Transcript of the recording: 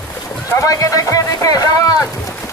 সবাইকে দেখিয়ে দেখিয়ে সবাই।